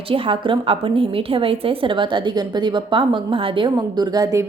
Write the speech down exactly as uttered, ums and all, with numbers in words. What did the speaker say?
हा क्रम आपण नेहमी ठेवायचा आहे. सर्वात आधी गणपती बाप्पा, मग महादेव, मग दुर्गा देवी.